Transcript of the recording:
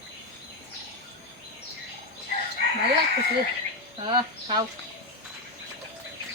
ভালো লাগতেছে। হ্যাঁ, খাও।